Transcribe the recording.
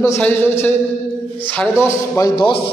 Size রয়েছে 10.5 by 10।